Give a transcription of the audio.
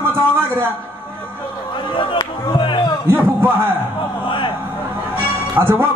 मचाना लग रहा। ये फूफा है। अच्छा वो।